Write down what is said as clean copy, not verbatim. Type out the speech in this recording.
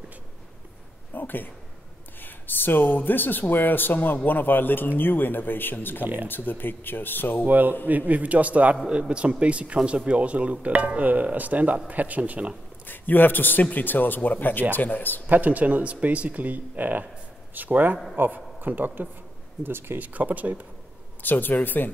Okay. So this is where one of our little new innovations come into the picture. So, well, if we just start with some basic concept, we also looked at a standard patch antenna. You have to simply tell us what a patch antenna is. Patch antenna is basically a square of conductive, in this case copper tape. So it's very thin.